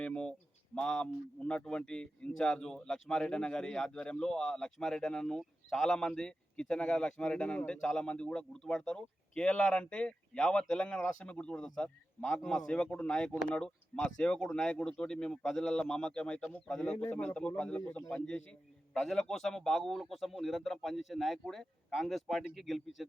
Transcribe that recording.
మేము మా ఉన్నటువంటి ఇన్ఛార్జ్ లక్ష్మారెడ్డి అన్న గారి ఆధ్వర్యంలో ఆ లక్ష్మారెడ్డి అన్నను చాలా మంది కిచ్చన్న గారు లక్ష్మారెడ్డి అన్న అంటే చాలా మంది కూడా గుర్తుపడతారు. కేఎల్ఆర్ అంటే యావత్ తెలంగాణ రాష్ట్రమే గుర్తుపడతారు సార్. మాకు మా సేవకుడు నాయకుడు ఉన్నాడు. మా సేవకుడు నాయకుడితోటి మేము ప్రజలల్లో మమకమవుతాము, ప్రజల కోసం వెళ్తాము, ప్రజల కోసం పనిచేసి ప్రజల కోసము బాగోగుల కోసము నిరంతరం పనిచేసే నాయకుడే కాంగ్రెస్ పార్టీకి గెలిపించే.